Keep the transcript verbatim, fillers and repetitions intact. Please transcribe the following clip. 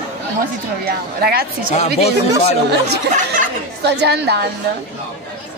Mo ti troviamo. Ragazzi, cioè, io vi Ah, boss denuncio. Sto già andando.